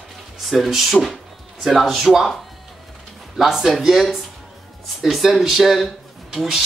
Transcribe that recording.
C'est le chaud, c'est la joie, la serviette et Saint-Michel pour.